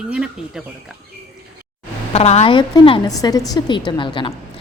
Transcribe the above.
ഇങ്ങനെ തീറ്റ കൊടുക്കാം. പ്രായത്തിനനുസരിച്ച് തീറ്റ നൽകണം.